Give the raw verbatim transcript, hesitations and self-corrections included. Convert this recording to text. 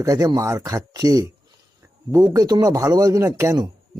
কাছে মার খাচ্ছে। বউকে তোমরা ভালোবাসবে না কেন?